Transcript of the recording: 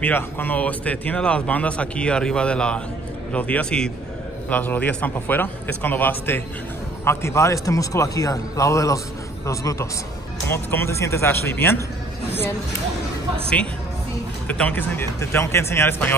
Mira, cuando tiene las bandas aquí arriba de las rodillas y las rodillas están para afuera, es cuando vas a activar este músculo aquí al lado de los glúteos. ¿Cómo te sientes, Ashley? ¿Bien? Bien. ¿Sí? Sí. Te tengo que enseñar español.